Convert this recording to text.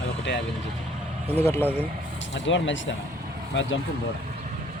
అది 1.50 నుంచి. ఎందుకు అట్లా అది? ఆ దూడ మంచిదన్న, బాగా జంపు దూడ.